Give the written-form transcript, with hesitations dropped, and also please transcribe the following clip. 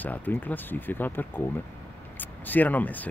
In classifica per come si erano messe.